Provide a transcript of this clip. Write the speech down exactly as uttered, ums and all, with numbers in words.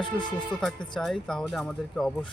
আসলে সুস্থ থাকতে চাই তাহলে আমাদেরকে অবশ্যই।